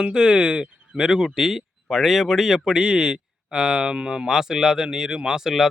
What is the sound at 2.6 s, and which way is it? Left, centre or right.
Speech, centre.